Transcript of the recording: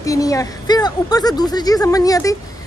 नहीं है। फिर ऊपर से दूसरी चीज़ समझ नहीं आती।